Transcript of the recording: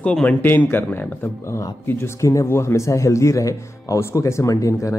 को मेंटेन करना है, मतलब आपकी जो स्किन है वो हमेशा हेल्दी रहे और उसको कैसे मेंटेन करना।